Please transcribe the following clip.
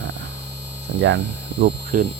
สัญญาณรูปคลื่น